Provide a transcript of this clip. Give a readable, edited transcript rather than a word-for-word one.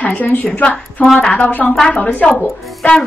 产生旋转，从而达到上发条的效果。但